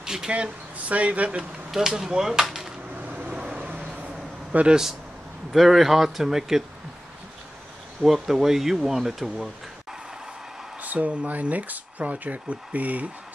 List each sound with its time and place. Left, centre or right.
0.0 s speech: centre
1.7 s speech: centre
3.0 s vehicle: right
3.3 s vehicle: right
4.5 s speech: right
5.5 s speech: centre
8.0 s speech: centre
10.8 s speech: right